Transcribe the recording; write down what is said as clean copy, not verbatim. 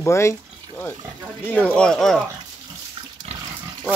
Banho. Olha, olha, olha.